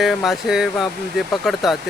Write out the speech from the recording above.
मासे जे पकडतात.